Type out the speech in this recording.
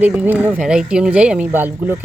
বিভিন্ন ভ্যারাইটি অনুযায়ী আমি বাল্বগুলোকে।